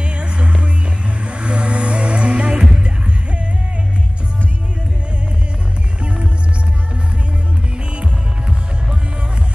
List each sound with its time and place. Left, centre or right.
0.0 s music: right
7.9 s music: right